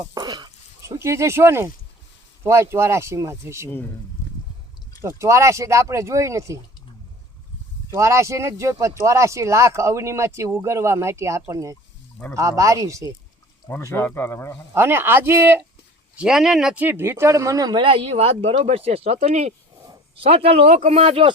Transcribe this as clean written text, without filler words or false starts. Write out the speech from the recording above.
છૂટી જશો ને તોય 84માં જશો. તો 84 તો આપણે જોઈ નથી, 84 નથી જોઈ, પણ 84 લાખ અવનીમાંથી ઉગરવા માટે આપણને આ બારી છે. મનુષ્ય હતા. અને આજે જેને નથી ભીતર મને મળ્યા એ વાત બરોબર છે. સતની સતલોકમાં જો.